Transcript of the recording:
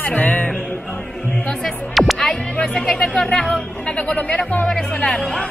Né? Entonces, por eso es que hay tantos rasgos, tanto colombianos como venezolanos.